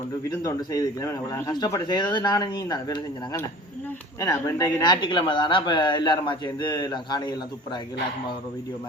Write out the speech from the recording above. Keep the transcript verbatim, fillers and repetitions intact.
ஒன்று விருந்து ஒன்று செய்திருக்கிறேன். அவ்வளோ கஷ்டப்பட்டு செய்தது நானும் நீ தான் வேலை செஞ்சாங்க. என்ன ஏன்னா இப்போ இன்றைக்கு ஞாயிற்றுக்கிழமை தானே. அப்போ எல்லாருமா சேர்ந்து எல்லாம் காணியெல்லாம் துப்புராக்கி எல்லாம் சும்மா ஒரு வீடியோ.